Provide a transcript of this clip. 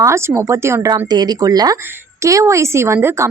March 31ஆம் தேதிக்குள்ளே KYC வந்து.